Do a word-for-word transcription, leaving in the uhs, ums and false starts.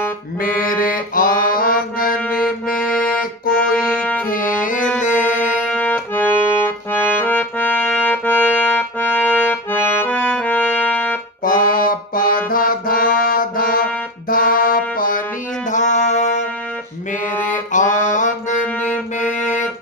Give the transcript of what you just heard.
मेरे आंगन में कोई खेले। पा पा धा धा धा धा पा नी धा। मेरे आंगन में।